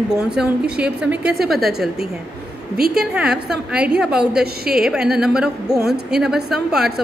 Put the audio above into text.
Bones है उनकी shapes हमें कैसे पता चलती है? We can have some idea about the shape and the number of bones in our some parts.